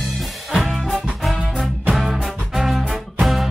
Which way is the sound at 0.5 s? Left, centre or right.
Centre.